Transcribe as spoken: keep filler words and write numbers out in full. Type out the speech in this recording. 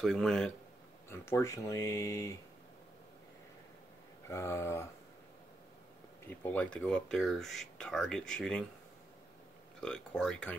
We went. Unfortunately, uh, people like to go up there target shooting, so the quarry kind